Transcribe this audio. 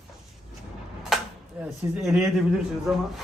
Yani siz eleyebilirsiniz ama.